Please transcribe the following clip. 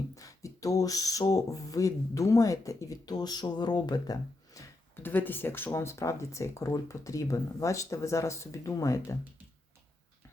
Від того, що ви думаєте, і від того, що ви робите. Подивитися, якщо вам справді цей король потрібен. Бачите, ви зараз собі думаєте.